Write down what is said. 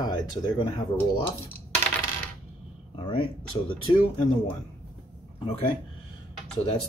Tied, so they're going to have a roll off. All right, so the 2 and the 1. Okay, so that's